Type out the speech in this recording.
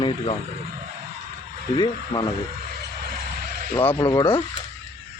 నీట్గా ఉంటుంది. ఇది మనది. లోపల కూడా.